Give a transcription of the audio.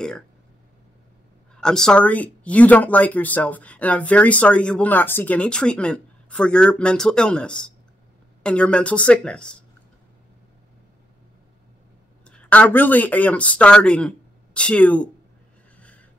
I'm sorry you don't like yourself, and I'm very sorry you will not seek any treatment for your mental illness and your mental sickness. I really am starting to